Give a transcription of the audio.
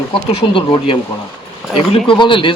কত সুন্দর রোডিয়াম করা, এগুলিকে বলে।